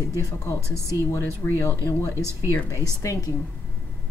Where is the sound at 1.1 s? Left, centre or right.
Left.